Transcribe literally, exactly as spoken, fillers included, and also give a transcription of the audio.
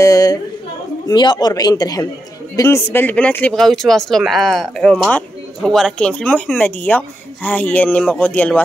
مية وأربعين درهم. بالنسبة للبنات اللي بغاو يتواصلوا مع عمر، هو راه كاين في المحمدية، ها هي ال numéro ديال.